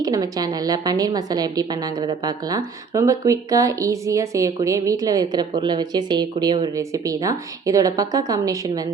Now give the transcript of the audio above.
இன்றைக்கி நம்ம சேனலில் பன்னீர் மசாலா எப்படி பண்ணாங்கிறத பார்க்கலாம். ரொம்ப குயிக்காக ஈஸியாக செய்யக்கூடிய, வீட்டில் இருக்கிற பொருளை வச்சே செய்யக்கூடிய ஒரு ரெசிபி தான். இதோட பக்கா காம்பினேஷன் வந்து.